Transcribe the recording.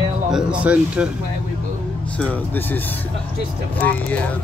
Centre. So this is the